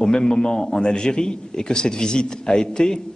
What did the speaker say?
Au même moment en Algérie et que cette visite a été.